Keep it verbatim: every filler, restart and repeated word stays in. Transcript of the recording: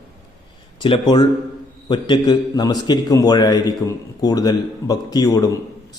ചിലപ്പോൾ ഒറ്റക്ക് നമസ്കരിക്കുമ്പോഴായിരിക്കും കൂടുതൽ ഭക്തിയോടും.